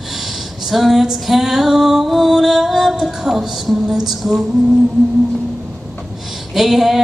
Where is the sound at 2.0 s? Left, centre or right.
Centre.